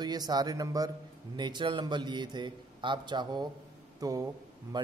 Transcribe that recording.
ये सारे number natural number लिए थे, आप चाहो तो।